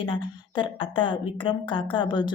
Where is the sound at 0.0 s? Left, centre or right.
Centre.